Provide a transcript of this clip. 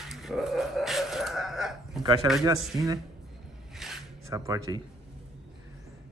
Encaixa ela de assim, né? Essa parte aí.